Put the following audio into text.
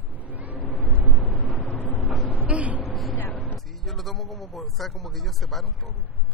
Sí, yo lo tomo como, o sea, como que yo separo un poco.